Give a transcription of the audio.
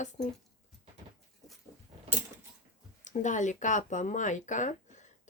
Далі капа майка.